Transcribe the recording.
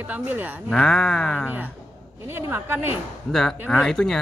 Kita ambil ya. Ini Nah. Ini ya. Ini yang dimakan nih. Enggak. Nah, itunya.